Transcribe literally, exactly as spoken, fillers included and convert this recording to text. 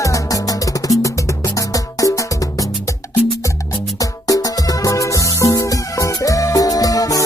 (no speech)